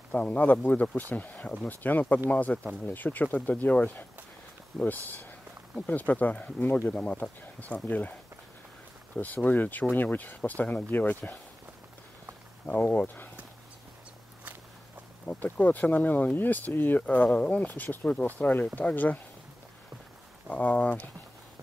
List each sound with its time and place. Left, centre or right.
0.1 s speech: left
9.1 s speech: left
12.8 s speech: left
15.2 s speech: left
20.4 s speech: left